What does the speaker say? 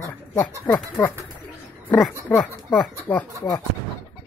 Wah, wah, wah. Wah, wah, wah, wah, wah.